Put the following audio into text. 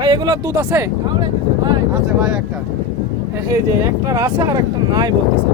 ভাই, এগুলোর দুধ আছে? আছে ভাই একটা। এই যে একটার আছে আর একটা নাই বলতেছে।